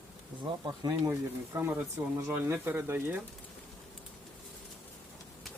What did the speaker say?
Запах неймовірний. Камера цього, на жаль, не передає.